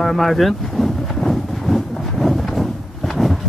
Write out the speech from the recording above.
I imagine.